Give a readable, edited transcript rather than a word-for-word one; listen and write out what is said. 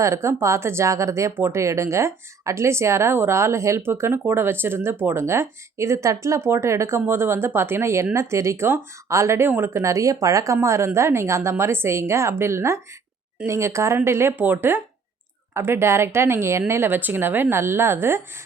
இருக்கும். பார்த்து ஜாக்கிரதையாக போட்டு எடுங்க. அட்லீஸ்ட் யாராவது ஒரு ஆள் ஹெல்ப்புக்குன்னு கூட வச்சுருந்து போடுங்க. இது தட்டில் போட்டு எடுக்கும்போது வந்து பார்த்திங்கன்னா எண்ணெய் தெறிக்கும். ஆல்ரெடி உங்களுக்கு நிறைய பழக்கமாக இருந்தால் நீங்கள் அந்த மாதிரி செய்யுங்க. அப்படி இல்லைன்னா நீங்கள் கரண்டிலே போட்டு அப்படியே டைரெக்டாக நீங்கள் எண்ணெயில் வச்சிங்கனாவே நல்லா அது.